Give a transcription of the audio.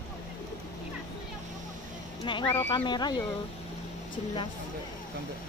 Nek karo kamera yo jelas.